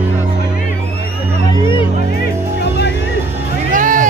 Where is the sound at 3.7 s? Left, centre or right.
Right.